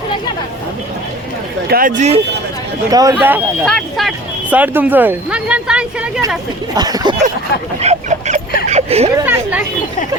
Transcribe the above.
काय जी, काय बोलता? 60 60. 60 तुमचं आहे. मग ह्यांचा 80ला गेला असेल. 60ला.